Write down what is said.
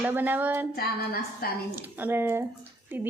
બનાવન. ચાના નાસ્તાની. અને.